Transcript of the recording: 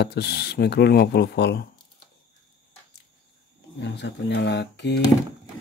100 mikro 50 volt. Yang satunya lagi.